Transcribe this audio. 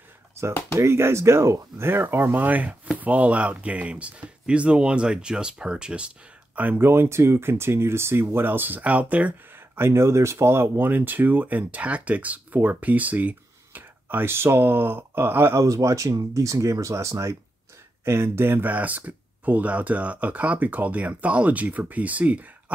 So there you guys go. There are my Fallout games. These are the ones I just purchased. I'm going to continue to see what else is out there. I know there's Fallout 1 and 2 and Tactics for PC. I saw, I was watching Geeks and Gamers last night, and Dan Vask pulled out a copy called The Anthology for PC.